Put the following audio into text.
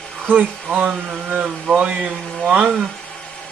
Click on the volume 1.